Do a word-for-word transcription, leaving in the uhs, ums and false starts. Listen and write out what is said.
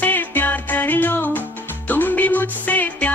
प्यार कर लो, तुम भी मुझसे प्यार।